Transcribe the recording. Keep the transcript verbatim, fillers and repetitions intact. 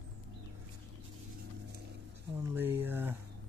Only uh,